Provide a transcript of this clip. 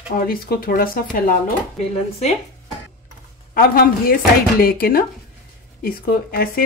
और इसको थोड़ा सा फैला लो बेलन से। अब हम ये साइड लेके ना इसको ऐसे।